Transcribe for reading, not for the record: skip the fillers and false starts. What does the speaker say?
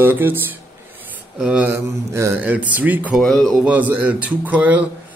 Circuit, L3 coil over the L2 coil.